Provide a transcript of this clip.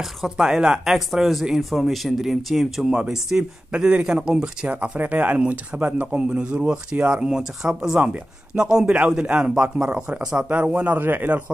الخطة إلى extra user information dream team ثم best team. بعد ذلك نقوم باختيار أفريقيا، المنتخبات، نقوم بنزول واختيار منتخب زامبيا. نقوم بالعودة الآن back مرة أخرى أساطير ونرجع إلى الخطة.